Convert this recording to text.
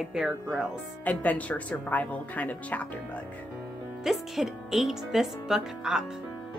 Bear Grylls adventure survival kind of chapter book. This kid ate this book up.